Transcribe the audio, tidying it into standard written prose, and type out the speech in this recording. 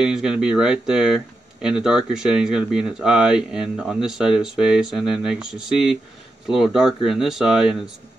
Is going to be right there, and the darker shading is going to be in his eye and on this side of his face. And then as you see, it's a little darker in this eye and it's